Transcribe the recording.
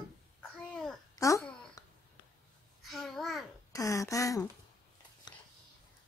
커요. 어? 가방. 가방.